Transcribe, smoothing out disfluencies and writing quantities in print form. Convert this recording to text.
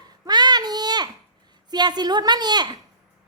มานี่ เสื้อสิหลุด มานี่